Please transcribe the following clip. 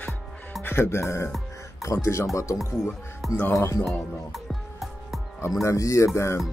Eh ben, prends tes jambes à ton cou. Hein. Non, non, non. À mon avis, eh ben,